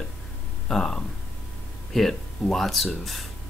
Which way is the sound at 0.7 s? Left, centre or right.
Centre.